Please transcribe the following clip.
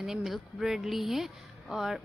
मैंने milk bread ली है और।